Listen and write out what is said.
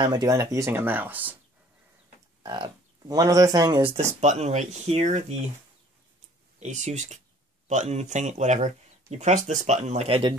I do end up using a mouse. One other thing is this button right here, the ASUS button thing, whatever. You press this button like I did.